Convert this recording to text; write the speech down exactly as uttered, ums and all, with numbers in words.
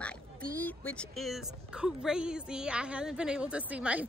My feet, which is crazy. I haven't been able to see my